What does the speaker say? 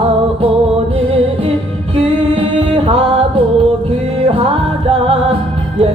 오니 귀하고 귀하다.